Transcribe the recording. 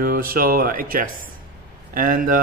To show HS. And